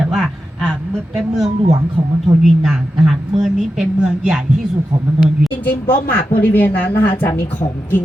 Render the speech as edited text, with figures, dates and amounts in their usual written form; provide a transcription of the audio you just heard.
ว่า เป็นเมืองหลวงของมณฑลยูนนานนะคะเมืองนี้เป็นเมืองใหญ่ที่สุดของมณฑลยูนจริงๆป๊อปหมากบริเวณนั้นนะคะจะมีของกิน